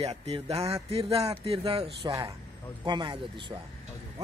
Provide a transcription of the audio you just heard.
तिर्दा तिर्दा तिर्दा स्वाहा, कमाए जति स्वाहा।